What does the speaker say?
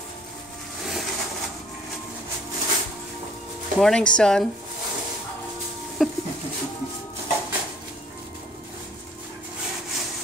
Morning, sun.